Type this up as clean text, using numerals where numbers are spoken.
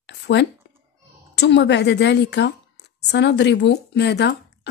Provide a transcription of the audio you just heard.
عفوا، ثم بعد ذلك سنضرب ماذا؟